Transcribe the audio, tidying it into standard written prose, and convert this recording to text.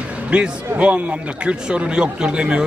Biz bu anlamda Kürt sorunu yoktur demiyoruz.